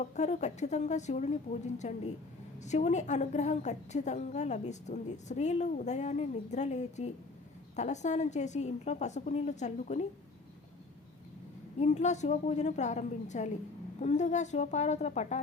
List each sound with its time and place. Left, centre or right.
0.0 s a woman's voice: left
11.8 s a woman's voice: left